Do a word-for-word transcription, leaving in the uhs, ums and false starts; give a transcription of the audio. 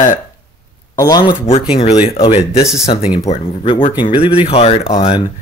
Along with working really, okay, this is something important. We're working really, really hard on